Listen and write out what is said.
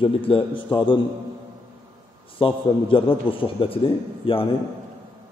Özellikle üstadın saf ve mücerret bu sohbetini, yani.